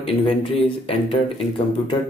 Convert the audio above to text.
Inventory is entered in computer.